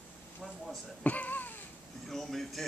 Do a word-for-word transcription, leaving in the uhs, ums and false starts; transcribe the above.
When was that? You want me to tell